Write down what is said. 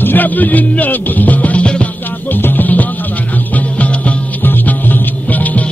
Na bijin na.